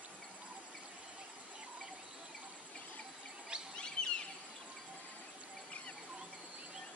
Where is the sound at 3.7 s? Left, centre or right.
Left.